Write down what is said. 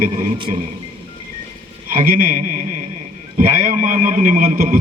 ಅಂತ ಹೇಳಿ. ಹಾಗೆಯೇ ವ್ಯಾಯಾಮ ಅನ್ನೋದು ನಿಮಗಂತೂ.